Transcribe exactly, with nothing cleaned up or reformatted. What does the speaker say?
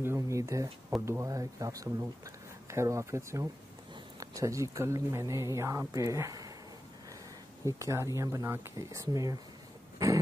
उम्मीद है और दुआ है कि आप सब लोग खैर आफ़ियत से हो। अच्छा जी, कल मैंने यहाँ पे ये क्यारियाँ बना के इसमें।